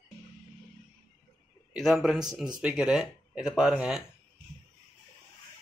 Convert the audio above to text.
இதான் ஃப்ரெண்ட்ஸ் இந்த ஸ்பீக்கரு. இதை பாருங்கள்.